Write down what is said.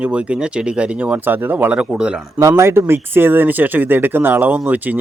പോയി കഴിഞ്ഞാൽ ചെടി കരിഞ്ഞു പോകാൻ സാധ്യത വളരെ കൂടുതലാണ്. നന്നായിട്ട് മിക്സ് ചെയ്തതിന് ശേഷം ഇത് എടുക്കുന്ന അളവെന്ന് വെച്ച് കഴിഞ്ഞാൽ